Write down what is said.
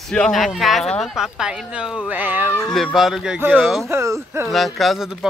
Se E na casa do Papai Noel. Levaram o Gegel na casa do Papai.